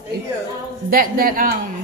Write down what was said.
That.